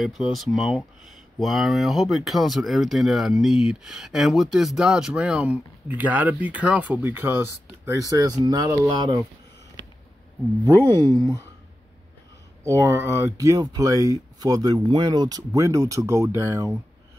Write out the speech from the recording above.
Plus mount wiring. I hope it comes with everything that I need. And with this Dodge Ram, you got to be careful because they say it's not a lot of room or give play for the window to go down.